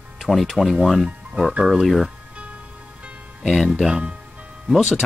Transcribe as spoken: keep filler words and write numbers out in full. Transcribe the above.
twenty twenty-one or earlier. And um, most of the time,